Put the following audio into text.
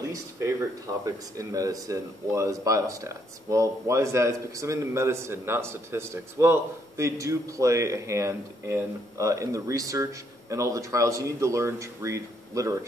Least favorite topics in medicine was biostats. Well, why is that? It's because I'm into medicine, not statistics. Well, they do play a hand in the research and all the trials. You need to learn to read literature.